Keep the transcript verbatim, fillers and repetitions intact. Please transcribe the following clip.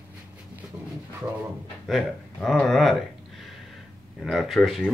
No problem with that. Alrighty. And I trust you.